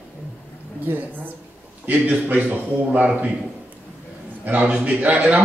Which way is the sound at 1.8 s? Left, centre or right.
Right.